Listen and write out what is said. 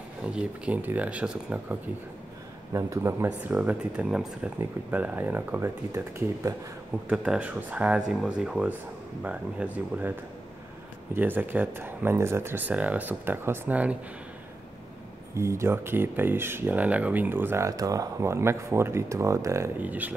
Egyébként ideális azoknak, akik nem tudnak messziről vetíteni, nem szeretnék, hogy beleálljanak a vetített képbe, oktatáshoz, házi mozihoz, bármihez jó lehet. Ugye ezeket mennyezetre szerelve szokták használni, így a képe is jelenleg a Windows által van megfordítva, de így is.